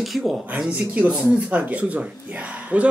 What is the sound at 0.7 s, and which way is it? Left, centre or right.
Speech, right.